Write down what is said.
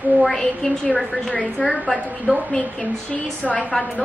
For a kimchi refrigerator, but we don't make kimchi, so I thought we don't